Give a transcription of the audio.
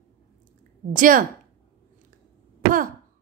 J, P.